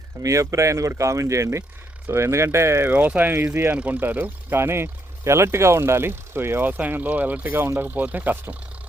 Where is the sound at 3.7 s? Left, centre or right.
Centre.